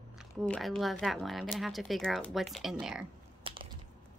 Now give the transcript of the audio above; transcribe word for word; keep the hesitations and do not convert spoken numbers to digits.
Ooh, I love that one. I'm gonna have to figure out what's in there.